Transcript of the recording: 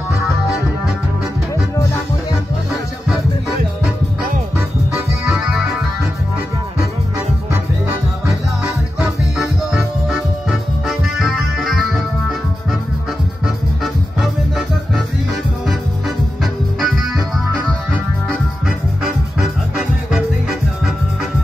Ven a bailar conmigo, moviendo el cuerpecito, ándale gordita.